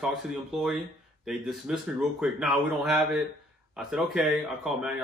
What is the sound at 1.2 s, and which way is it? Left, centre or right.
Speech, centre.